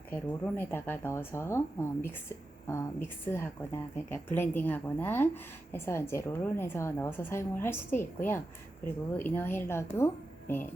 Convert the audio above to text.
이렇게 roll-on에다가 넣어서 mix하거나 그러니까 blending하거나 해서 이제 roll-on에서 넣어서 사용을 할 수도 있고요. 그리고 inhaler도 네,